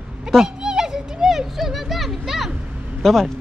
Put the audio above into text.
Да. Отойди, я сейчас тебе все ногами дам. Давай.